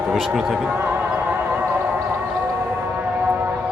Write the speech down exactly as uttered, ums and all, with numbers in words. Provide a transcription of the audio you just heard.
প্রবেশ করে থাকেন।